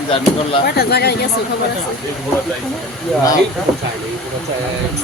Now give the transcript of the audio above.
Journey করলা? কয়টা জায়গায় গেছো খবর আছে?